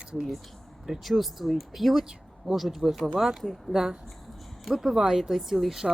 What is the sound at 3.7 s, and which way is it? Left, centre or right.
Speech, centre.